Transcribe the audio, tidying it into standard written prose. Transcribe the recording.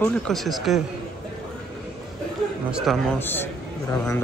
Público, así es que no estamos grabando.